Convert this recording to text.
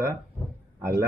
Αλλά.